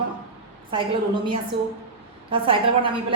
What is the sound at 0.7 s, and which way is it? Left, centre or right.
Speech, centre.